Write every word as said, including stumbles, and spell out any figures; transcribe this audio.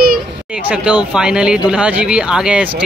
देख सकते हो फाइनली दुल्हा जी भी आ गए।